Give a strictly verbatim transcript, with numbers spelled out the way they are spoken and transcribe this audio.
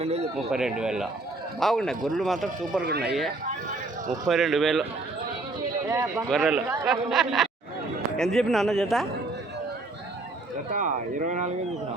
ముప్పై రెండు వేలు. బాగున్నాయి గొర్రెలు మాత్రం సూపర్గా ఉన్నాయి. ముప్పై రెండు వేలు గొర్రెలు. ఎంత చెప్పిన అన్న జత? జత ఇరవై నాలుగు వేలు చెప్పిన.